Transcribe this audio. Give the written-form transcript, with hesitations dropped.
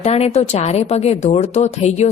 અટાણે તો ચારે પગે દોડતો થઈ ગયો.